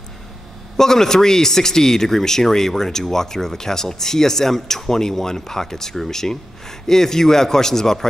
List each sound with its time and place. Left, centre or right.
0.7 s speech: centre